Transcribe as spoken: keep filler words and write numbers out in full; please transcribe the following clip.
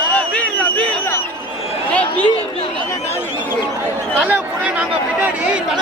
தலை கூட நாங்க பின்னாடி.